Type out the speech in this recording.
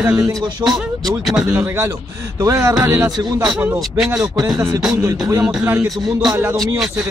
Que tengo yo, de última te la regalo. Te voy a agarrar en la segunda cuando venga los 40 segundos y te voy a mostrar que tu mundo al lado mío se